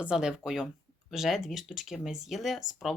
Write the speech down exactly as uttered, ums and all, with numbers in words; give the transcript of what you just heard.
заливкою. Вже дві штучки ми з'їли, спробуємо.